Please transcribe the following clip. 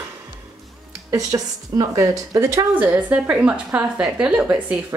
It's just not good. But the trousers, they're pretty much perfect. They're a little bit see-through.